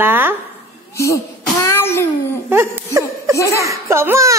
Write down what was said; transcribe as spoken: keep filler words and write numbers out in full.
Malu. Kok malu?